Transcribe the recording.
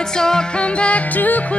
It's all come back to.